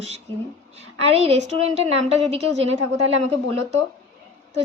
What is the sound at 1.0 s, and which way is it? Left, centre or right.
A woman's voice, right.